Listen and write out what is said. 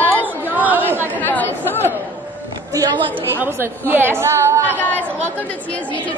Oh, y'all, I was like, Do y'all want cake? I was like, yes. Hi guys, welcome to Tia's YouTube.